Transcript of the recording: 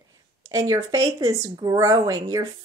And your faith is growing. Your